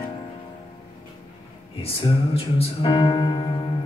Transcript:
있어줘서.